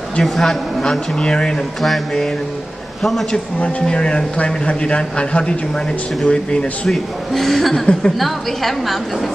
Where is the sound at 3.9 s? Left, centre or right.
Centre.